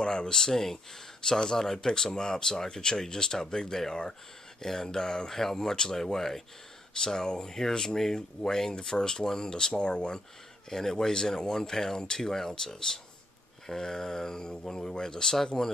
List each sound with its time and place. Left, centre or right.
0.0 s speech: left
10.7 s speech: centre